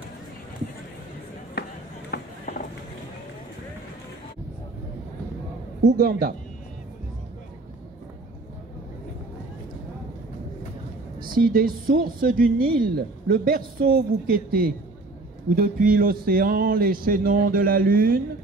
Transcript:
Ouganda. Si des sources du Nil, le berceau vous quêtez, ou depuis l'océan les chaînons de la lune,